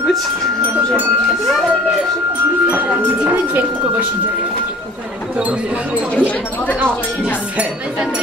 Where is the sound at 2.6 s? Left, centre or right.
Right.